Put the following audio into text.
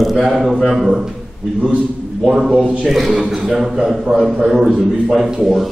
A bad November, we lose one or both chambers, the Democratic priorities that we fight for.